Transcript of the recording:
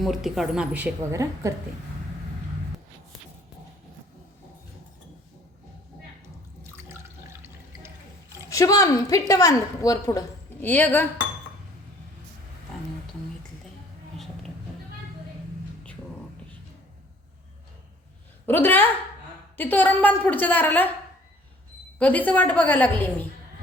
मूर्ती काढून अभिषेक वगैरे करते. शुभम, फिट्ट बांध वर पुढं ये ग. पाणी ओतून घेतले अशा प्रकारे छोटे. रुद्र, ती तोरण बांध पुढच्या दाराला. कधीच वाट बघायला लागली मी.